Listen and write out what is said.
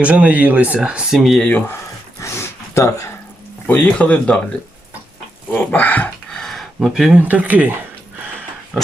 Вже наїлися з сім'єю. Так, поїхали далі. Опа. Ну, півень такий. А.